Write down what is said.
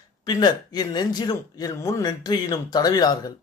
பின்னர் என் நெஞ்சிலும் என் முன் நெற்றியிலும் தடவினார்கள்.